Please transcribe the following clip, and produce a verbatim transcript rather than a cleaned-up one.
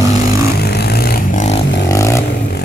(no speech)